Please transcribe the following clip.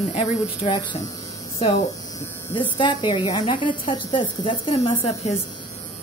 In every which direction. So this stop area, I'm not going to touch this because that's going to mess up his.